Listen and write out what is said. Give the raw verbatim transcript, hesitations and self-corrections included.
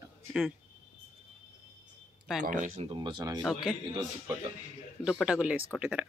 ಹ್ಞೂ pant. Combination ತುಂಬಾ ಚೆನ್ನಾಗಿದೆ. Okay. ಇದು ದುಪ್ಪಟ್ಟ. ದುಪ್ಪಟ್ಟಾಗೂ ಲೇಸ್ ಕೊಟ್ಟಿದ್ದಾರೆ.